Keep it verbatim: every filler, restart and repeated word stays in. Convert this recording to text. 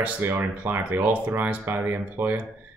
Expressly or impliedly authorised by the employer.